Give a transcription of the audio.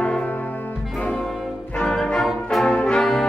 (no speech)